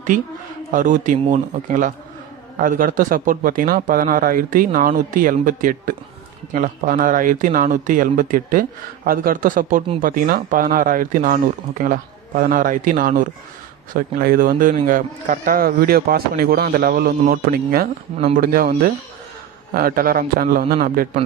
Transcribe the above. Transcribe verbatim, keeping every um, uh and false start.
அறுபத்தி மூணு, ஓகேங்களா? அதுக்கடுத்த சப்போர்ட் பார்த்தீங்கன்னா பதினாறாயிரத்தி நானூற்றி எண்பத்தி எட்டு, ஓகேங்களா? பதினாறாயிரத்தி நானூற்றி எண்பத்தி எட்டு. அதுக்கடுத்த சப்போர்ட்னு பார்த்தீங்கன்னா பதினாறாயிரத்தி நானூறு, ஓகேங்களா? பதினாறாயிரத்தி நானூறு. ஸோ ஓகேங்களா? இது வந்து நீங்கள் கரெக்டாக வீடியோ பாஸ் பண்ணி கூட அந்த லெவல் வந்து நோட் பண்ணிக்கோங்க. நான் முடிஞ்சால் வந்து டெலிகிராம் சேனலில் வந்து நான் அப்டேட் பண்ணுறேன்.